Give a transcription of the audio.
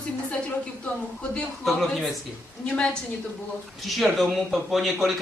70 років тому ходив To bylo v Německu. хлопець, В Німеччині то було. Přišel domů po několika